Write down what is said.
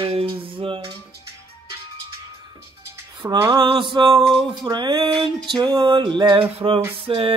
France, French, les Français.